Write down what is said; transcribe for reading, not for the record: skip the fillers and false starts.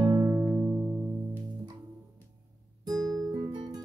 (no speech)